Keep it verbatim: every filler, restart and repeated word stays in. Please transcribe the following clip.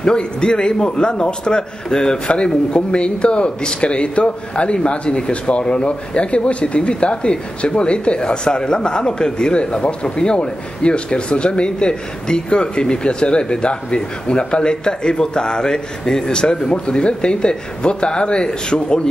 Noi diremo la nostra, eh, faremo un commento discreto alle immagini che scorrono e anche voi siete invitati, se volete, a alzare la mano per dire la vostra opinione. Io scherzosamente dico che mi piacerebbe darvi una paletta e votare, eh, sarebbe molto divertente votare su ogni